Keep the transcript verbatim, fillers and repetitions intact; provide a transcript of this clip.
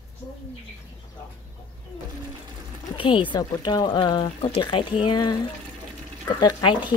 Ok, so cô trâu ờ có chỉ cái thia, có tờ cái thia.